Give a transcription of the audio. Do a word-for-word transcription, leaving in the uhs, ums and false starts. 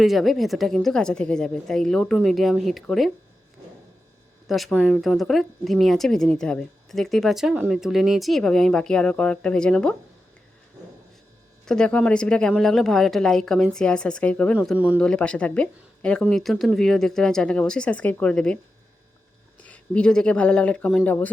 যাবে, ভেতরটা কিন্তু কাঁচা থেকে যাবে। তাই low to medium hit করে দশ পনেরো মিনিটের মতো করে ধিমি আঁচে ভেজে নিতে হবে। তো দেখতেই পাচ্ছ আমি তুলে নিয়েছি। এভাবে আমি বাকি আরও কয়েকটা ভেজে নেবো। তো দেখো আমার রেসিপিটা কেমন লাগলো, ভালো একটা like, comment, share, subscribe করবে। নতুন বন্ধু হলে পাশে থাকবে। এরকম নিত্য নতুন ভিডিও দেখতে হলে চ্যানেলটাকে অবশ্যই সাবস্ক্রাইব করে দেবে। ভিডিও দেখে ভালো লাগলে কমেন্ট অবশ্যই।